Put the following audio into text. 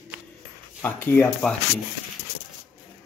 Aqui é a parte.